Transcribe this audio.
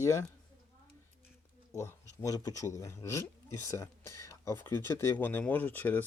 Є. О, може, почули ви. Ж, і все. А включити його не можу через.